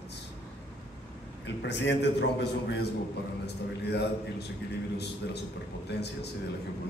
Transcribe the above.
El presidente Trump es un riesgo para la estabilidad y los equilibrios de las superpotencias y de la geopolítica.